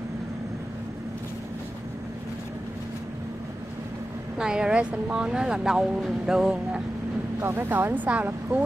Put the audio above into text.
Này là Crescent Mall, nó là đầu đường nè, còn cái cầu ánh sao là cuối.